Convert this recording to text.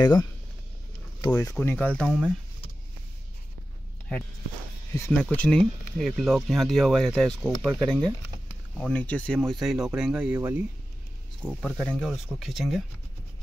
तो इसको निकालता हूँ मैं। इसमें कुछ नहीं, एक लॉक यहाँ दिया हुआ रहता है, इसको ऊपर करेंगे और नीचे सेम वैसा ही लॉक रहेगा ये वाली, इसको ऊपर करेंगे और इसको खींचेंगे।